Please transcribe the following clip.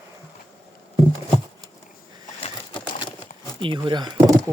Ігоря.